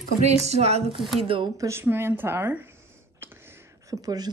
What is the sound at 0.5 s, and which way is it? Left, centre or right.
Speech, right.